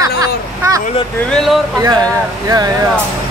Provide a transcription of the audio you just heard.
Lur. Bolo dhewe, Lur. Iya.